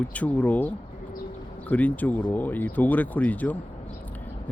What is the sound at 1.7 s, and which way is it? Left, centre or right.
Speech, centre.